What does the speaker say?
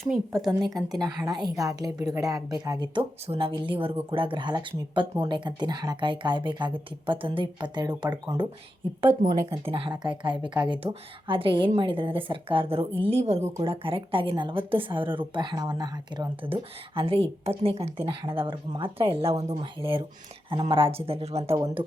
ಲಕ್ಷ್ಮಿ 21ನೇ ಕಂತಿನ ಹಣ ಈಗಾಗಲೇ ಬಿಡುಗಡೆ ಆಗಬೇಕಾಗಿತ್ತು. ಸೊ ನಾವು ಇಲ್ಲಿವರೆಗೂ ಕೂಡ ಗೃಹಲಕ್ಷ್ಮಿ 23ನೇ ಕಂತಿನ ಹಣಕ್ಕಾಗಿ ಕಾಯಬೇಕಾಗಿತ್ತು. 21, 22 ಪಡ್ಕೊಂಡು 23ನೇ ಕಂತಿನ ಹಣಕ್ಕಾಗಿ ಕಾಯಬೇಕಾಗಿತ್ತು. ಆದರೆ ಏನು ಮಾಡಿದ್ದಾರೆ ಅಂದರೆ, ಸರ್ಕಾರದವರು ಇಲ್ಲಿವರೆಗೂ ಕೂಡ ಕರೆಕ್ಟಾಗಿ 40,000 ರೂಪಾಯಿ ಹಣವನ್ನು ಹಾಕಿರುವಂಥದ್ದು. ಅಂದರೆ 20ನೇ ಕಂತಿನ ಹಣದವರೆಗೂ ಮಾತ್ರ ಎಲ್ಲ ಒಂದು ಮಹಿಳೆಯರು, ನಮ್ಮ ರಾಜ್ಯದಲ್ಲಿರುವಂಥ 1.